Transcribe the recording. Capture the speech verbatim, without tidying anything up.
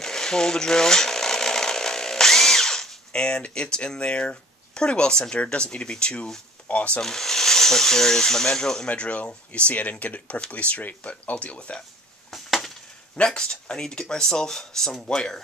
Pull the drill, and it's in there pretty well centered. Doesn't need to be too awesome, but there is my mandrel and my drill. You see I didn't get it perfectly straight, but I'll deal with that. Next, I need to get myself some wire.